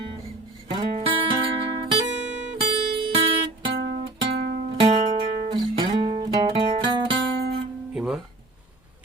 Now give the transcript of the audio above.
Ima.